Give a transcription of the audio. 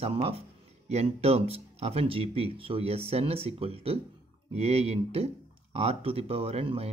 Sum of n terms of an GP. So Sn is equal to A into r to the power n.